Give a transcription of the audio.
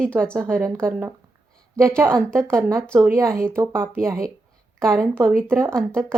अस्तित्वाचं हरण करणं. ज्याच्या अंतःकरणात चोरी आहे तो पापी आहे, कारण पवित्र.